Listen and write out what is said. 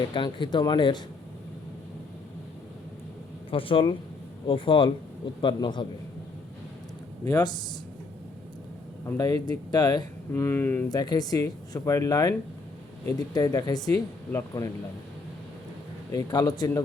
কাঙ্ক্ষিত মানের ফসল ও ফল উৎপন্ন হবে। ভিউয়ার্স, আমরা এই দিকটায় দেখাইছি সুপারির লাইন, এই দিকটায় দেখাইছি লটকনের লাইন। এই কালো চিহ্ন।